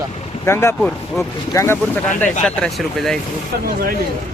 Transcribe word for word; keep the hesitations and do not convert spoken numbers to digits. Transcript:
Gangapur. Okay, गंगापूरचा कांदा आहे, सतराशे रुपये जाईल.